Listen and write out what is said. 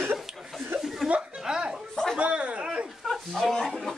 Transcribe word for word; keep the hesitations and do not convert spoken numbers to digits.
Hey. Man. Oh.